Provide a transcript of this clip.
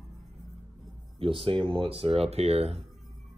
You'll see them once they're up here.